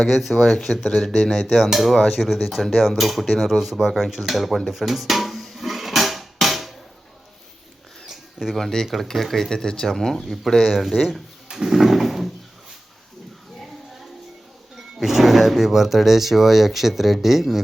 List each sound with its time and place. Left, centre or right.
0.0 s speech: centre
0.4 s speech: centre
8.0 s a sound: centre
8.5 s speech: centre
14.8 s speech: centre